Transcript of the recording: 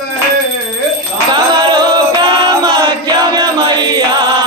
हे। कामरू कामाख्या में मैया।